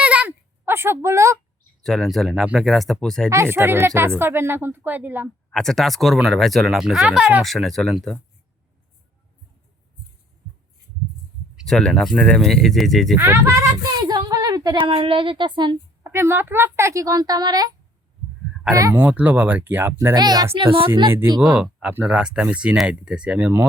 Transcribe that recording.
যান, অসভ্য লোক। চলেন চলেন, আপনাকে রাস্তা পৌঁছাই দিয়ে তারপর এই শরীরে টাচ চলে যাবো। করবেন না কিন্তু, কয়ে দিলাম। আচ্ছা টাচ করবো না রে ভাই, চলেন আপনি চলেন, সমস্যা নেই, চলেন তো। চলেন আপনার আমি এই যে যে যে পথ দিয়ে আবার আপনি এই জঙ্গলের ভিতরে আমার লয়ে যেতেছেন, আপনি মতলবটা কি কোন তো আমারে? আরে মতলব আবার কি, আপনার আমি এই, আপনি মতলব রাস্তা চিনিয়ে কি দিব, আপনার রাস্তা আমি চিনাই দিতেছি, আমি।